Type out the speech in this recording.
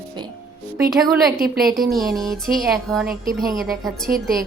পিঠাগুলো একটি প্লেটে নিয়ে নিয়েছি। এখন একটি ভেঙে দেখাচ্ছি।